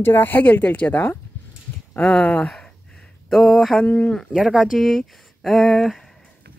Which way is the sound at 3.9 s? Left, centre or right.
Left.